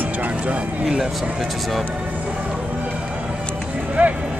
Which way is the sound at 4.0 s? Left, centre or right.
Right.